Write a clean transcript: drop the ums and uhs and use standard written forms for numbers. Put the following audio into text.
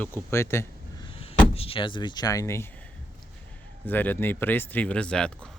Докупити ще звичайний зарядний пристрій в розетку.